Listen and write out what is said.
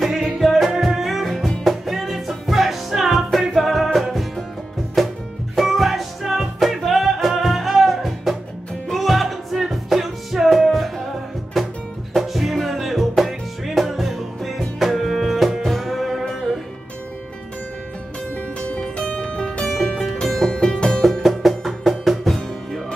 Bigger, and it's a fresh sound fever, fresh sound fever. Welcome to the future. Dream a little big, dream a little bigger.